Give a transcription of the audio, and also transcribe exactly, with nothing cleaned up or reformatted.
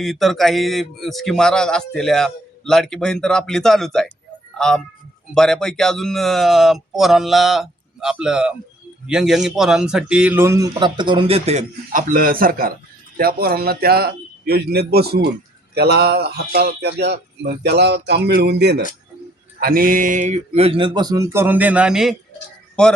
इतर काही स्कीमा असलेल्या, लाडकी बहीण तर आपली चालूच आहे. आ, बऱ्यापैकी अजून अ, पोरांना, आपलं यंग यंग पोरांसाठी लोन प्राप्त करून देते आपलं सरकार. त्या पोरांना त्या योजनेत बसवून त्याला हाता त्याच्या त्याला काम मिळवून देणं आणि योजनेत बसवून करून देणं आणि पर.